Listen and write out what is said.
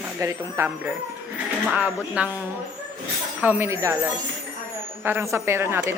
Mga ganitong tumbler. Umaabot ng how many dollars? Parang sa pera natin.